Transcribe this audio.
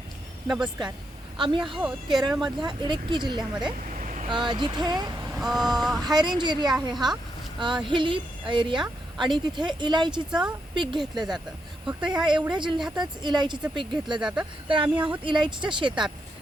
नमस्कार, आम्ही आहोत केरळमधल्या इडुक्की जिल्ह्यामध्ये, जिथे हाय रेंज एरिया आहे हा, हिली एरिया आणि तिथे इलायचीचं पीक घेतलं जातं. फक्त ह्या एवढ्या जिल्ह्यातच इलायचीचं पीक घेतलं जातं. तर आम्ही आहोत इलायचीच्या शेतात.